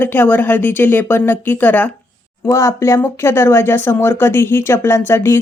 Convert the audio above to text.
उंबरठ्यावर हळदीचे लेपन नक्की करा व आपल्या मुख्य दरवाजासमोर कधीही चपलांचा ढीग.